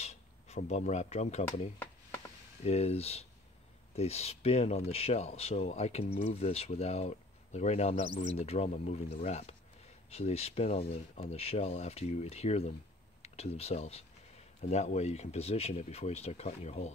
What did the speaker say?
From Bumrap Drum Company is they spin on the shell, so I can move this without, like right now I'm not moving the drum, I'm moving the wrap. So they spin on the shell after you adhere them to themselves, and that way you can position it before you start cutting your holes.